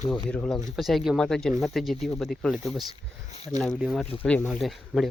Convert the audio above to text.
જો હીરો લાગે છે. પછી આવી ગયો માતાજી અને માતાજી દીવો બધી કરી લીધો. બસ, આજના વિડીયોમાં આટલું કરીએ. મળીએ.